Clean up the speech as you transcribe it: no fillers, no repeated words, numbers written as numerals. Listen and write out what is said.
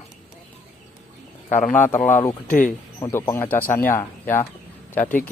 Karena terlalu gede untuk pengecasannya ya. Jadi.